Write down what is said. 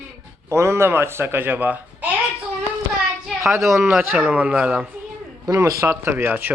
Onunla mı açsak acaba? Evet, onun da açalım. Hadi onunla açalım onlardan. Bunu mu sat tabii ya.